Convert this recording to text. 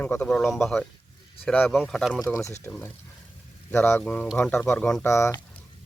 কত বড় লম্বা হয়, সেরা এবং ফাটার মতো কোনো সিস্টেম নাই। যারা ঘন্টার পর ঘন্টা।